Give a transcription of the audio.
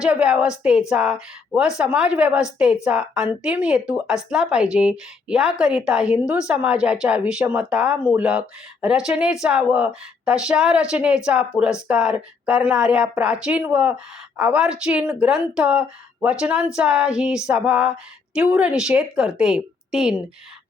राज्यव्यवस्थेचा व समाजव्यवस्थेचा अंतिम हेतू असला पाहिजे. याकरिता हिंदू समाजाच्या विषमतामूलक रचनेचा व तशा रचनेचा पुरस्कार करणाऱ्या प्राचीन व अर्वाचीन ग्रंथ वचनांचा ही सभा तीव्र निषेध करते. 3.